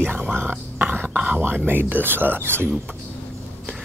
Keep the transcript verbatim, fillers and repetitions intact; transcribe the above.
How I, how I made this uh, soup.